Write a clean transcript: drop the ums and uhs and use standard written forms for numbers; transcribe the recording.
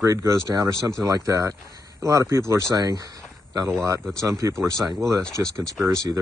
Grid goes down or something like that. A lot of people are saying, not a lot, but some people are saying, well, that's just conspiracy.